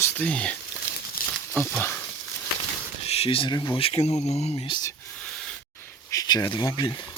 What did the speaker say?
Стій. Опа. Шість грибочків на одному місці. Ще два.